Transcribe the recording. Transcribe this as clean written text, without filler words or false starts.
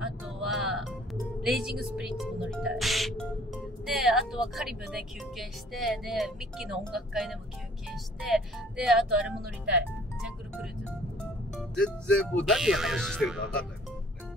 あとはレイジングスピリッツも乗りたい。で、あとはカリブで休憩して、で、ミッキーの音楽会でも休憩して、で、あとあれも乗りたい。ジャングルクルーズ。全然もう何の話してるか分かんないもんね。